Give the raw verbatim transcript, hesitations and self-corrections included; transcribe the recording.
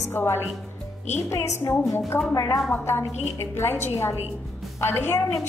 చేసుకోవాలి. ఈ పేస్ట్ను ముఖం, మెడ మొత్తానికి అప్లై చేయాలి. పదిహేను నిమిషాలు.